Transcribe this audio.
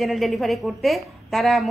Delivery করতে তারা।